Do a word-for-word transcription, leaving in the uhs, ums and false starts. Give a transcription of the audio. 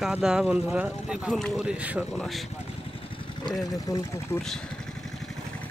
কাদা বন্ধুরা, দেখুন, ওরে সর্বনাশ। এ দেখুন পুকুর।